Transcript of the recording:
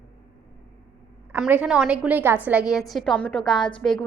আমরা এখানে অনেকগুলোই গাছ লাগিয়েছি, টমেটো গাছ, বেগুন।